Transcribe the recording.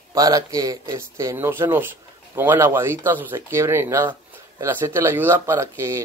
Para que no se nos pongan aguaditas o se quiebren ni nada. El aceite le ayuda para que